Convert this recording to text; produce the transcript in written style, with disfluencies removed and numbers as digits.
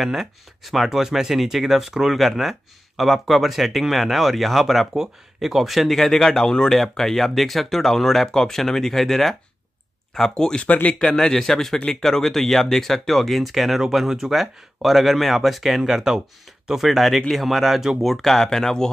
करना है, smart watch में ऐसे नीचे की तरफ स्क्रॉल करना है। अब आपको यहाँ पर सेटिंग में आना है और यहाँ पर आपको एक ऑप्शन दिखाई देगा डाउनलोड ऐप का। ये आप देख सकते हो डाउनलोड ऐप का ऑप्शन हमें दिखाई दे रहा है। आपको इस पर क्लिक करना है। जैसे आप इस पर क्लिक करोगे तो ये आप देख सकते हो again scanner open हो चुका है। और अगर मैं यहाँ पर स्कैन करता हूँ तो फिर डायरेक्टली हमारा जो बोट का ऐप है ना वो।